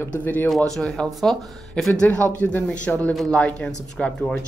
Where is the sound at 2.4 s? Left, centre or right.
Left; by 4.3 s centre.